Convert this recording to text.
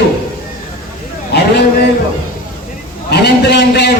60,000. Anantharam Goud.